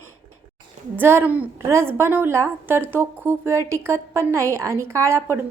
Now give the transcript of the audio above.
जर रस बनवला तर तो खूप वेळ टिकत पण नाही आणि काळा पडून.